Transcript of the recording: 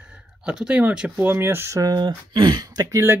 A tutaj mam ciepłomierz taki